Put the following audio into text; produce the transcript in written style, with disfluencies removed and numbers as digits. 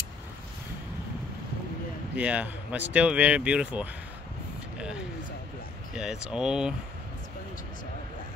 Yeah, but still very beautiful. Yeah, it's all black. Yeah, it's all Sponges all black.